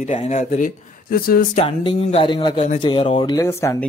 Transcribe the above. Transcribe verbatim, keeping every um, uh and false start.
അതിന്റെ അകത്തൊരു ജസ്റ്റ് സ്റ്റണ്ടിങ്ങും കാര്യങ്ങളൊക്കെ ഒന്ന് ചെയ്യുക. റോഡിൽ സ്റ്റണ്ടിങ്.